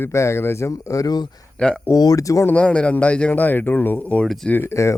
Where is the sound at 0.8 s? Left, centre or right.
Left.